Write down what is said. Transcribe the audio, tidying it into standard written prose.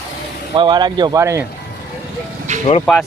ઓય વાર રાખજો, ઉભા રહી રોડ પાસ.